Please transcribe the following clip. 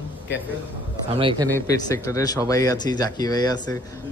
Cafe. আমরা এখানে পেট সেক্টরের সবাই আছি, জাকি ভাই আছে।